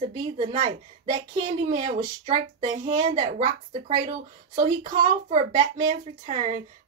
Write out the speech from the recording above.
To be the night that Candyman would strike the hand that rocks the cradle, so he called for Batman's return.